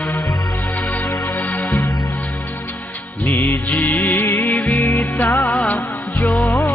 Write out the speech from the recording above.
నీ జీవిత.